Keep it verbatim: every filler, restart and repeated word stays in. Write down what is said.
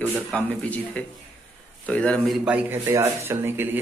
उधर काम में बिजी थे। तो इधर मेरी बाइक है तैयार चलने के लिए।